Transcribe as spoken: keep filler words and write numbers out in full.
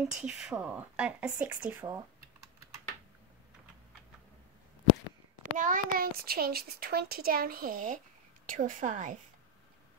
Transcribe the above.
twenty-four, uh, a sixty-four. Now I'm going to change this twenty down here to a five.